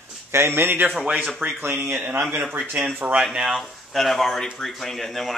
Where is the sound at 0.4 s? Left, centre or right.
Right.